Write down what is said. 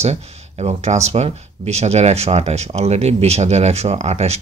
এবং transfer 20,128, already 20,128।